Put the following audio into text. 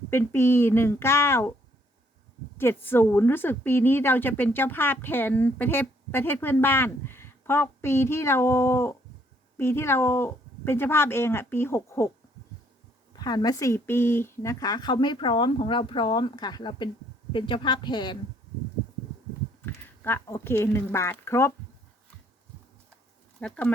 เป็นปี 1970 รู้สึกปีนี้เราจะเป็นเจ้าภาพแทนประเทศเพื่อนบ้าน เพราะปีที่เราเป็นเจ้าภาพเองอะปี 66 ผ่านมา 4 ปีนะคะ เขาไม่พร้อมของเราพร้อมค่ะ เราเป็นเจ้าภาพแทน ก็โอเค1 บาทครบ แล้วก็มา